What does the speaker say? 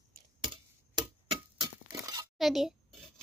Hadi.